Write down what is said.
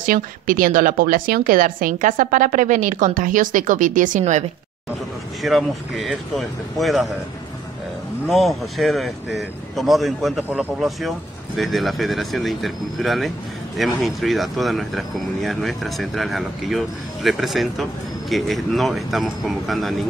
Pidiendo a la población quedarse en casa para prevenir contagios de COVID-19. Nosotros quisiéramos que esto pueda no ser tomado en cuenta por la población. Desde la Federación de Interculturales hemos instruido a todas nuestras comunidades, nuestras centrales, a los que yo represento, que no estamos convocando a ningún